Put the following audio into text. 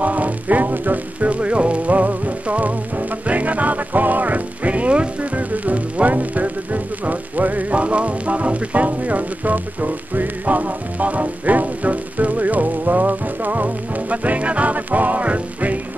It was just a silly old love song. But sing another chorus, please. When you said that you could not wait long to kiss me under tropical trees. It was just a silly old love song. But sing another chorus, please.